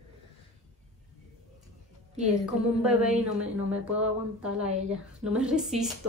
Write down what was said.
Y es como un bebé y no me puedo aguantar a ella. No me resisto.